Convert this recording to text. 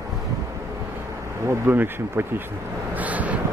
Вот домик симпатичный.